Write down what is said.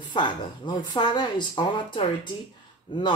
Father. Now, the Father is all authority, knowledge.